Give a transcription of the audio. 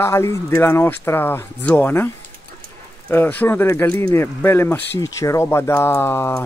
Della nostra zona. Sono delle galline belle massicce, roba da